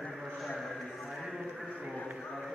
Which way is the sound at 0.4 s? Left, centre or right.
Centre.